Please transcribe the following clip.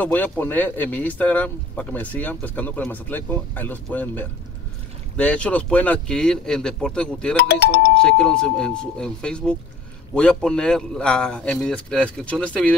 Los voy a poner en mi Instagram para que me sigan, Pescando con el Mazatleco. Ahí los pueden ver. De hecho, los pueden adquirir en Deportes Gutiérrez Rizo. Chéquenlos en Facebook. Voy a poner en la descripción de este video.